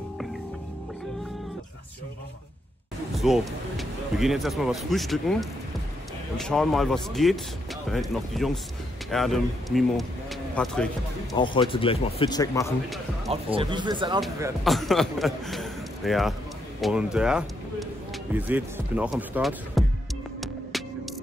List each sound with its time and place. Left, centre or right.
3.2 s speech: centre
11.3 s speech: centre
13.3 s speech: centre
14.6 s a man's voice: centre